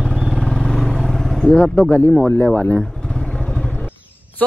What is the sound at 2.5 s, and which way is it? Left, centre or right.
Speech, centre.